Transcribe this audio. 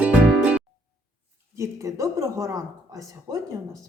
Дітки, доброго ранку! А сьогодні у нас